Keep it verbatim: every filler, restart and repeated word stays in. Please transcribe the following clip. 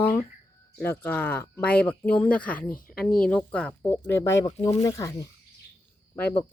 แล้วก็ใบบักยมนะคะนี่ อันนี้นกก็โปะด้วยใบบักยมนะคะนี่ ใบบัก